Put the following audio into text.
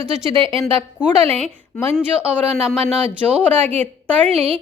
ಚುಚ್ಚಿದೆ ಎಂದ ಕೂಡಲೇ ಮಂಜು ಅವರು ನಮ್ಮನ್ನು ಜೋರಾಗಿ ತಳ್ಳಿ.